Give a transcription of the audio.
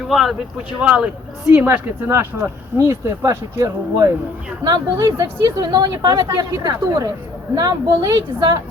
Відпочивали всі мешканці нашого міста і в першу чергу воїни. Нам болить за всі зруйновані пам'ятки архітектури. Нам болить за